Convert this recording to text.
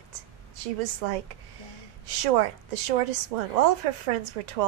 She was like short, the shortest one. All of her friends were tall.